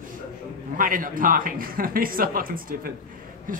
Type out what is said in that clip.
I might end up dying. He's so fucking stupid.